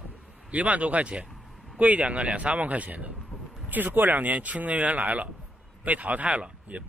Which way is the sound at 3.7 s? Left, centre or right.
Right.